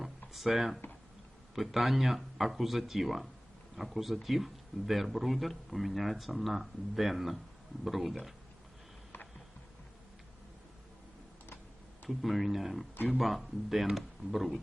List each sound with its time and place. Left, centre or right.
0.3 s speech: centre
9.1 s a sound: left
12.0 s speech: centre